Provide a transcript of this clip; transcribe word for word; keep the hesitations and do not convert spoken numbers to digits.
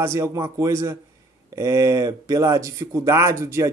Fazer alguma coisa é, pela dificuldade do dia a